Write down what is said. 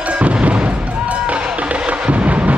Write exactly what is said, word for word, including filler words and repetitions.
(no speech)